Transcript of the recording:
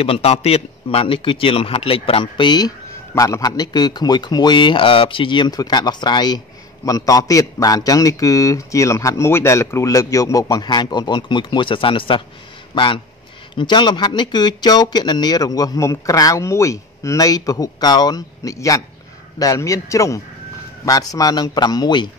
បន្តទៀតបាទនេះគឺជាលំហាត់លេខ7បាទលំហាត់នេះគឺក្មួយក្មួយព្យាយាមធ្វើការដោះស្រាយបន្តទៀតបាទអញ្ចឹងនេះគឺជាលំហាត់មួយដែលលោកគ្រូលើកយកមកបង្ហាញបងប្អូនក្មួយក្មួយសិស្សានុសិស្សបាទអញ្ចឹងលំហាត់នេះគឺចូលគណនារង្វាស់មុំក្រៅមួយនៃពហុកោណនិយ័តដែលមានជ្រុងបាទស្មើនឹង6។